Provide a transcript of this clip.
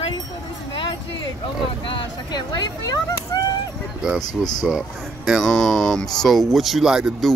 Ready for this magic. Oh my gosh, I can't wait for y'all to see. That's what's up. And so what you like to do?